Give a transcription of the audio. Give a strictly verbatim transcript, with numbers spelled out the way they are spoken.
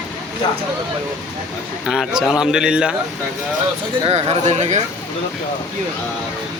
আচ্ছা, আলহামদুলিল্লাহ।